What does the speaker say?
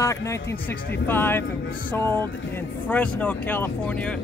1965, it was sold in Fresno, California.